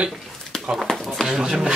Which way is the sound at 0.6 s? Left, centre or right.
Centre.